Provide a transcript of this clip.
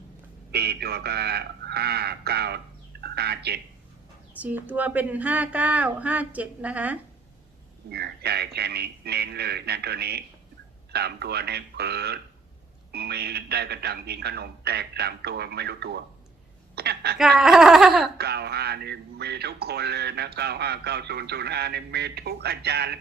สี่ตัวก็5957 สี่ตัวเป็น5957นะคะ ใช่แค่นี้ เน้นเลยนะตัวนี้สามตัวนี่เผลอมีได้กระตังกินขนมแตกสามตัวไม่รู้ตัว ค่ะ 95นี่มีทุกคนเลยนะ95 90 05นี่มีทุกอาจารย์